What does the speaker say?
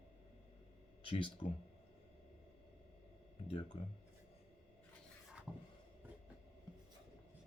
Чистку. Дякую.